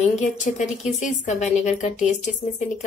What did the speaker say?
अच्छे तरीके से इसका विनेगर का टेस्ट इसमें से निकल।